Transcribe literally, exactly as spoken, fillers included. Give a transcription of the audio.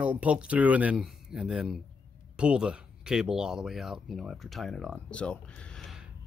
Poke through and then and then pull the cable all the way out, you know, after tying it on. So.